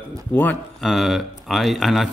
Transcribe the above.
What I